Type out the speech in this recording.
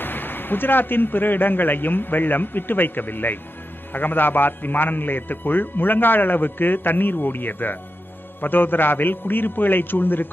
குஜராத்தின் பிற இடங்களையும் வெள்ளம் விட்டு வைக்கவில்லை. அகமதாபாத் விமான நிலையத்துக்குள் முழங்கால் அளவுக்கு தண்ணீர் ஓடியது. வதோதராவில் குடியிருப்புகளை சூழ்ந்திருக்கும்.